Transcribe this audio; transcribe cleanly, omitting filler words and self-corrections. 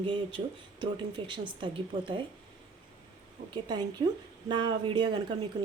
మింగేయచ్చు, throat infections తగ్గిపోతాయి. Okay, thank you. నా video కనుక మీకు